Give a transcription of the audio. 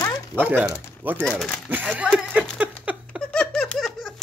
Look at him. Look at him. I want it.